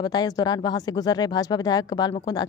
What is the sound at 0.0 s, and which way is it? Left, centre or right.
A woman's voice, centre.